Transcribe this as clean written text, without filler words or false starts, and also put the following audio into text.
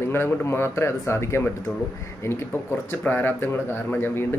നിങ്ങളെ കൊണ്ട് മാത്രമേ അത് സാധിക്കാൻ പറ്റത്തുള്ളൂ. എനിക്കിപ്പം കുറച്ച് പ്രാരാബ്ദങ്ങൾ കാരണം ഞാൻ വീണ്ടും.